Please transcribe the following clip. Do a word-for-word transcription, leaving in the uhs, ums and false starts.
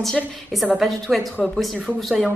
Et ça va pas du tout être possible. Il faut que vous soyez en